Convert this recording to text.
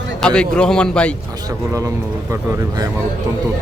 আবেগ রহমান ভাই। আশরাফুল আলম নোবেল পাটোয়ারি ভাই আমার অত্যন্ত।